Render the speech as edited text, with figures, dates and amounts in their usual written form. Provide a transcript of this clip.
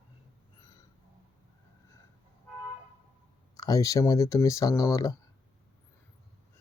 आयुष्यामध्ये तुम्हीच सांगा मला.